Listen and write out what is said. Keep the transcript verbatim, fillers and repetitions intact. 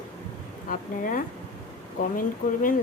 আপনারা কমেন্ট করবেন।